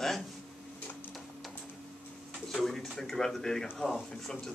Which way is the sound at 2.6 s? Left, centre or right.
Centre.